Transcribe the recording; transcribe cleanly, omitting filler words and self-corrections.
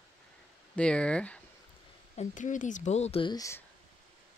There. And through these boulders.